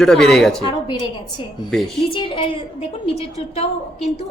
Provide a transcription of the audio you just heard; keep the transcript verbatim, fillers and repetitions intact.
বেড়ে গেছে। আরো বেড়ে গেছে। বেশ। নিচের আহ, দেখুন, নিচের চুটটাও কিন্তু।